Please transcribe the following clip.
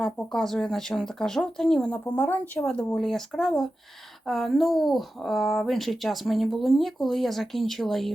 Показує, наче вона така жовта, ні, вона помаранчева, доволі яскрава. Ну, в інший час мені було ніколи, я закінчила її.